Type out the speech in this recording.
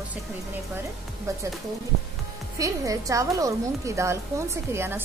से खरीदने पर बचत होगी। फिर है चावल और मूंग की दाल कौन से किराना।